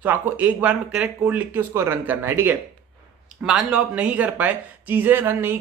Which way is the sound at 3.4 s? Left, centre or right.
Centre.